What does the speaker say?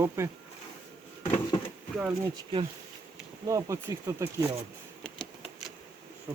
Карничка. Ну а по цих то таке от. Що.